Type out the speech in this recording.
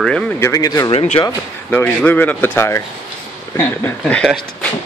Rim? Giving it a rim job? No, he's lubing up the tire.